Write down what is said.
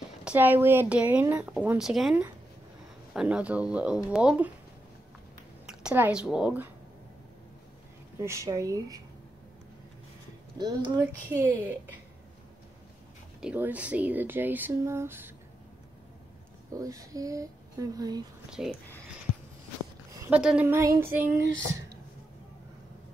Today we are doing, once again, another little vlog. Today's vlog, I'm going to show you. Look it. Do you guys see the Jason mask? You guys see it? Okay, you can't see it. But then the main things.